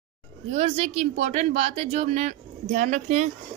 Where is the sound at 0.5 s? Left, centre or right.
Right.